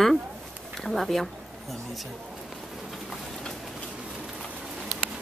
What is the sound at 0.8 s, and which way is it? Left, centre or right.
Speech, centre.